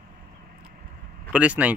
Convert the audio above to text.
Police नहीं।